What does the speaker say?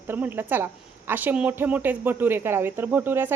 तर म्हटलं चला असे मोठे मोठेच भटुरे करावे. तर भटुऱ्यासाठी.